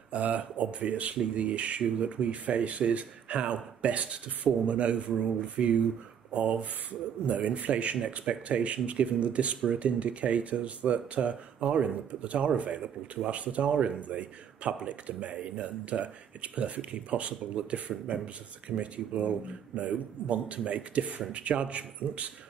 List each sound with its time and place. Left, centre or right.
0.1 s speech: right
17.7 s speech: right